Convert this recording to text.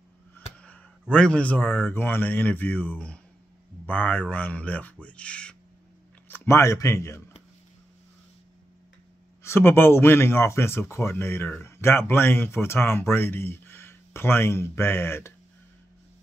Ravens are going to interview Byron Leftwich. My opinion. Super Bowl winning offensive coordinator got blamed for Tom Brady playing bad.